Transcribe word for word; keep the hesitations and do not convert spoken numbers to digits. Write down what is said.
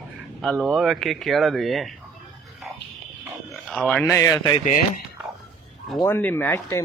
ಅಲ್ಲಿ ಹೋಗೋಕ್ಕೆ ಕೇಳಿದ್ವಿ. ಆ ಅಣ್ಣ ಹೇಳ್ತೈತೆ, only match time.